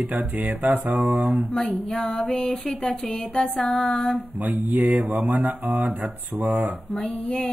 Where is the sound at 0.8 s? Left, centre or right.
Centre.